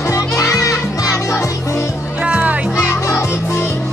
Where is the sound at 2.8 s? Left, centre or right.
Left.